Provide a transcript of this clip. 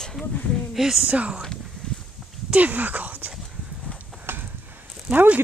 Is so difficult. Now we could.